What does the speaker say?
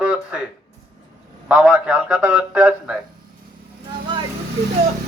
হচ্ছে মামা কি হালখাতা করতে আস নাই? না ভাই, দুঃখিত।